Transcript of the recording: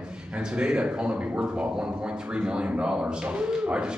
And today that cone would be worth about $1.3 million. So I just